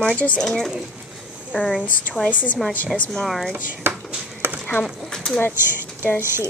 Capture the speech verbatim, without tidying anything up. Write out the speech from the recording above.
Marge's aunt earns twice as much as Marge. How much does she